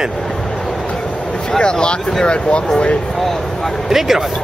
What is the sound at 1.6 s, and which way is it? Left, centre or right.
Speech, left.